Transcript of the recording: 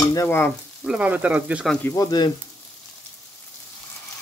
Minęła. Wlewamy teraz dwie szklanki wody.